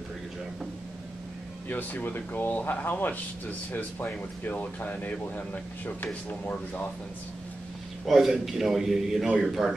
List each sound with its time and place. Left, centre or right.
1.7 s speech: left
8.0 s a man's voice: centre